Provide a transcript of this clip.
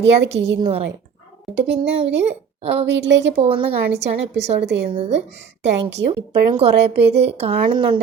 മര്യാദയ്ക്ക് ഇരിയെന്ന് പറയും. എന്നിട്ട് പിന്നെ അവർ വീട്ടിലേക്ക് പോകുന്ന കാണിച്ചാണ് എപ്പിസോഡ് തീരുന്നത്. Thank you. ഇപ്പോഴും കുറേ പേര് കാണുന്നുണ്ട്.